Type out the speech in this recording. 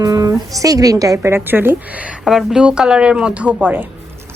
Sea green টাইপের actually, আবার blue কালারের মধ্যেও পড়ে।